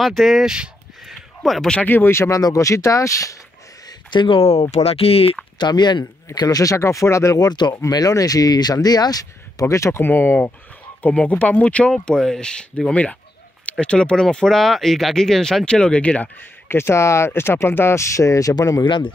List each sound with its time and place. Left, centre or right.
0.0 s speech: centre
1.8 s speech: left
2.1 s speech: left
4.1 s speech: left
5.6 s speech: left
6.3 s speech: left
7.3 s speech: left
7.9 s speech: left
10.0 s speech: left
16.6 s speech: left
18.5 s speech: left